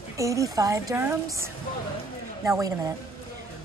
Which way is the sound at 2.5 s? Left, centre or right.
Centre.